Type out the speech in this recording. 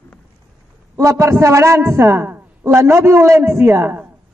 La perseverança, la no violència.